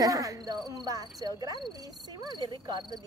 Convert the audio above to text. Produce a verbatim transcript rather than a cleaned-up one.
Mando un bacio grandissimo e vi ricordo di